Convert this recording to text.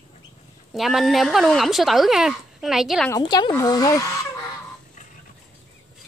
Nhà mình thì không có nuôi ngỗng sư tử nha. Cái này chỉ là ngỗng trắng bình thường thôi.